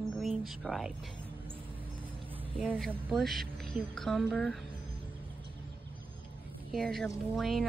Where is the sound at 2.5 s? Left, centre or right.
Centre.